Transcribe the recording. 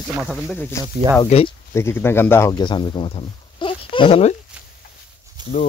माथा में देख कितना पिया हो गई, देखिए कितना गंदा हो गया सानवी के माथा में। सानवी।